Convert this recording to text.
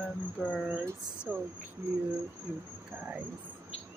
Bird, so cute, you guys.